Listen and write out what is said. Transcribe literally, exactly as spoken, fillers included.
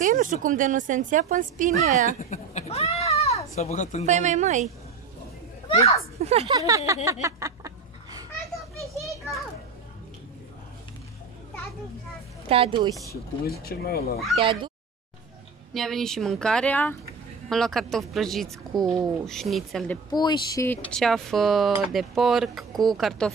Eu nu știu cum de nu se înțeapă în spinii aia. S-a băgat în Păi mai mai. Te aduci. Și cum îi zice la ăla? Te aduci. Ne-a venit și mâncarea. Am luat cartofi prăjiți cu șnițel de pui și ceafă de porc cu cartofi.